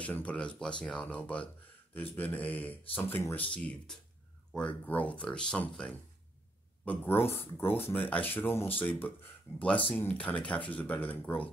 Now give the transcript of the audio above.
Shouldn't put it as blessing, I don't know, but there's been a something received or a growth or something. But growth, I should almost say, but blessing kind of captures it better than growth.